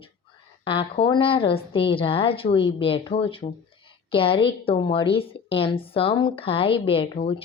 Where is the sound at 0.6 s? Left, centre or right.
Left.